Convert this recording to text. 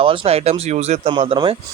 కావాల్సిన items use చేస్తే మాత్రమే.